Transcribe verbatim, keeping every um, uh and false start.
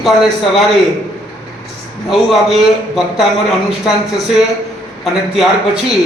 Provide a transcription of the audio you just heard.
કાલે સવારે નવ વાગે ભક્તામર અનુષ્ઠાન થશે અને ત્યાર પછી.